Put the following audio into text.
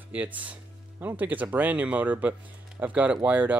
I don't think it's a brand new motor, but I've got it wired up.